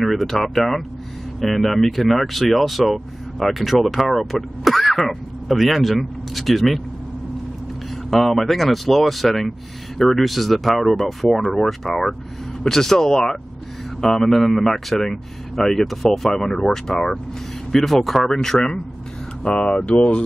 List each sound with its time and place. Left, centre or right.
0.0 s speech: centre
8.1 s speech: centre